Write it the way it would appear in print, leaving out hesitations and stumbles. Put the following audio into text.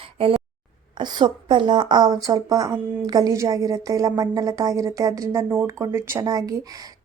ಎಲೆ ಸೊಪ್ಪೆಲ್ಲ ಒಂದು ಸ್ವಲ್ಪ ಗಲೀಜಾಗಿರುತ್ತೆ, ಇಲ್ಲ ಮಣ್ಣೆಲ್ಲ ತಾಗಿರುತ್ತೆ. ಅದರಿಂದ ನೋಡಿಕೊಂಡು ಚೆನ್ನಾಗಿ.